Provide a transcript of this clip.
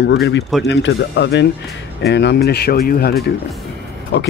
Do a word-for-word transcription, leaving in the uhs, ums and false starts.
We're gonna be putting them to the oven, and I'm gonna show you how to do that. Okay.